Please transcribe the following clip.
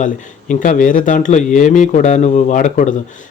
ఇంకా వేరే దాంట్లో ఏమీ కూడా నువ్వు వాడకూడదు.